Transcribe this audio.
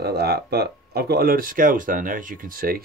Like that, but I've got a load of scales down there, as you can see.